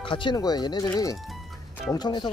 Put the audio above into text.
같이 있는 거예요. 얘네들이 멍청해서.